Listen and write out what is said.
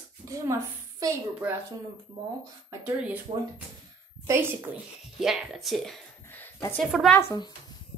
This is my favorite bathroom of them all. My dirtiest one. Basically, yeah, that's it. That's it for the bathroom.